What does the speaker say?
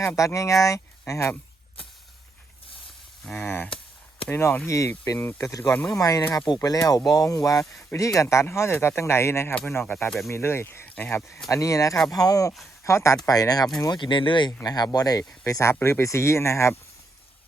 ครับตัดง่าย ๆนะครับ พี่น้องที่เป็นเกษตรกรมือใหม่นะครับปลูกไปแล้วบ่ฮู้ว่าวิธีการตัดเฮาจะตัดจังไดนะครับพี่น้องก็ตัดแบบนี้เลยนะครับ อันนี้นะครับเฮาตัดไปนะครับ ให้งัวกินได้เลยนะครับบ่ได้ไปซับหรือไปซีนะครับ